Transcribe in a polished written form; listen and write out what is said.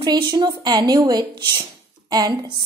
Concentration of NaOH and